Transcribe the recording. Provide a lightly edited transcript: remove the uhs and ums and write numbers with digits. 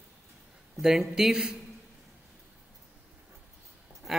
Then TIFF.